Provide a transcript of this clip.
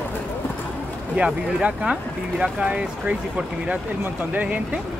Ya, vivir acá es crazy porque mira el montón de gente.